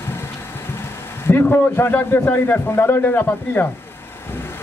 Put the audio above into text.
Dijo Jean-Jacques Dessalines, el fundador de la patria.